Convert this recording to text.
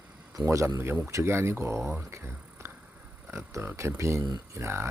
붕어 잡는 게 목적이 아니고 이렇게 또 캠핑이나.